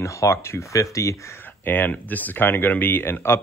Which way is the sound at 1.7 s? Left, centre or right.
Left.